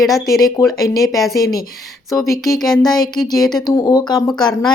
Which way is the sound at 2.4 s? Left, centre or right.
Centre.